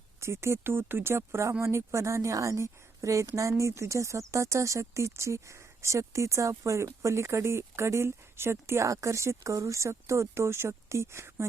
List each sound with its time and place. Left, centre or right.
0.2 s speech: right